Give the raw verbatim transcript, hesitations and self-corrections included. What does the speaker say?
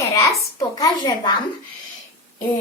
Teraz pokażę Wam.